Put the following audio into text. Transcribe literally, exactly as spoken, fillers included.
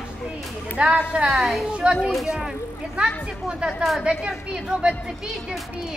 Четыре. Даша, еще три. пятнадцать секунд осталось. Да терпи, зубы сцепи, терпи.